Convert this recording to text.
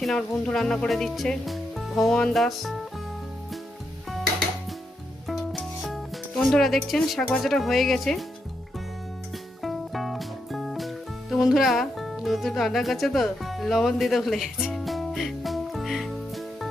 আমার বন্ধু রান্না করে দিচ্ছে, ভগবান দাস। বন্ধুরা দেখছেন শাক ভাজাটা হয়ে গেছে। তো বন্ধুরা নতুন রান্না করছে তো লবণ দিতে ভুলে গেছে।